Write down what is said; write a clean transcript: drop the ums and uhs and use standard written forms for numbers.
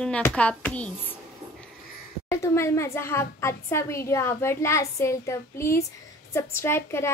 नका प्लीज. जर तुम्हाला माझा हा आजचा व्हिडिओ आवडला असेल तर प्लीज सबस्क्राईब करा.